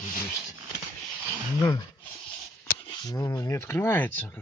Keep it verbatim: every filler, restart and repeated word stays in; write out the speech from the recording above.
Бросит. Ну, ну, не открывается.